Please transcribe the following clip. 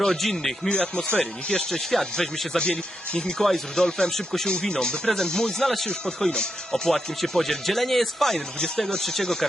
Rodzinnych, miłej atmosfery. Niech jeszcze świat weźmie się za bieli, niech Mikołaj z Rudolfem szybko się uwiną, by prezent mój znalazł się już pod choiną. Opłatkiem się podziel, dzielenie jest fajne. 23.